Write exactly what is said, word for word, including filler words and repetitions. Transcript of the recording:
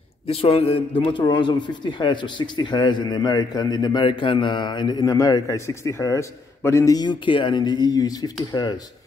This one, the motor runs on fifty hertz or sixty hertz in the American, in American, uh, in, in America it's sixty hertz, but in the U K and in the E U it's fifty hertz.